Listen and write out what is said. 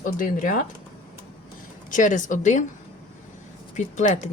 Один ряд, через один підплетення.